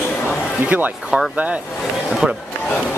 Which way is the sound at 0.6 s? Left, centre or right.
Right.